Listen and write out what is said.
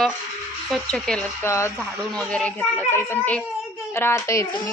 स्वच्छ केलं, झाडून वगैरे घेतलं तरी पण ते राहतंच. मी.